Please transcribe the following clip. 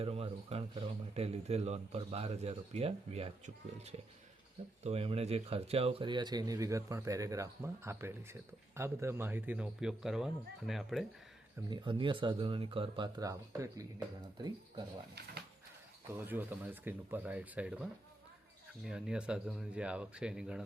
શેરોમાં રોકાણ કરવા માટે લીધેલ લોન પર 12,000 રૂપિયા વ્યાજ ચૂકવેલ છે. તો એમણે જે ખર્ચાઓ કર્યા છે એની વિગત પણ પેરેગ્રાફમાં આપેલી છે. તો આ બધા માહિતીનો ઉપયોગ કરવાનો અને આપણે એમની અન્ય સાધનોની કરપાત્ર આવક કેટલી એની ગણતરી કરવાની. તો જુઓ, તમારી સ્ક્રીન ઉપર રાઈટ સાઈડમાં એમની અન્ય સાધનોની જે આવક છે એની ગણતરી.